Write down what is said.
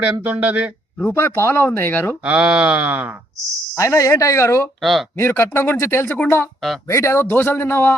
ఎంత ఉండదు? రూపాయి పావులా ఉంది అయ్యగారు. అయినా ఏంటి అయ్యగారు, మీరు కట్నం గురించి తేల్చకుండా బయట ఏదో దోశలు తిన్నావా?